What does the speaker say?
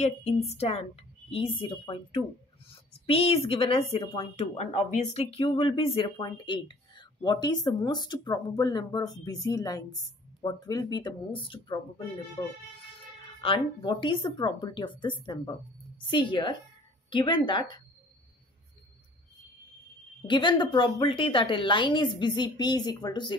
At instant is 0.2. P is given as 0.2 and obviously Q will be 0.8. What is the most probable number of busy lines? What will be the most probable number? And what is the probability of this number? See here, given the probability that a line is busy, P is equal to